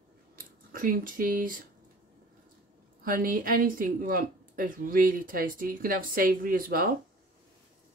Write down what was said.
Cream cheese, honey, anything you want. It's really tasty. You can have savoury as well.